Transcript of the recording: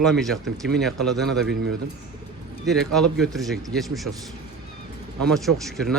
Bulamayacaktım. Kimin yakaladığını da bilmiyordum. Direkt alıp götürecekti. Geçmiş olsun. Ama çok şükür.